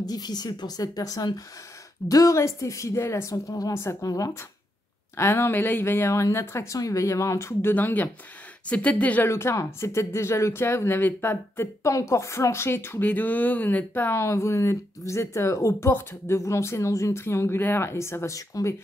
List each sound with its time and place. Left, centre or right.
0.0 s speech: left
3.7 s speech: left
5.1 s speech: left
7.7 s speech: left
9.3 s speech: left
13.0 s speech: left